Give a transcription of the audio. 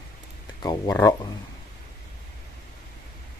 Teko werok.